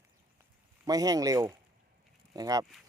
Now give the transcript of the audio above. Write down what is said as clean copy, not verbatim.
ไม่แห้งเร็ว นะครับ